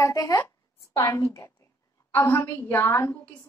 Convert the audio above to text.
कहते हैं? स्पाइनिंग कहते हैं। अब हमें यार्न को किस